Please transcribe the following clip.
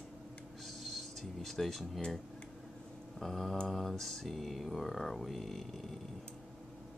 TV station here. Let's see, where are we?